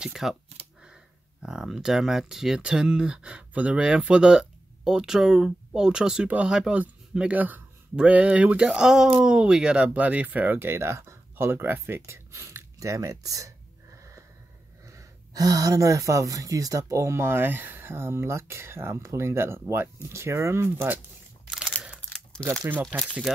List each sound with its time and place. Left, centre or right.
0.0 s speech: centre
1.4 s speech: centre
8.6 s speech: centre; by 13.5 s right
13.9 s wheeze: right
14.9 s speech: right
21.5 s a sound: centre
22.4 s speech: right
23.3 s speech: centre